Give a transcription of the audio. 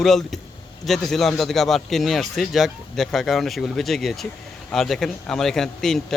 উড়াল যেতেছিল, আমি তাদেরকে আবার আটকে নিয়ে আসছি। যাক, দেখার কারণে সেগুলো বেঁচে গিয়েছি। আর দেখেন আমার এখানে তিনটা।